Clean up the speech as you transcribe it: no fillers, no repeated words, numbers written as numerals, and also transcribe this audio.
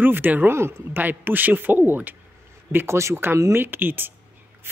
Prove them wrong by pushing forward, because you can make it.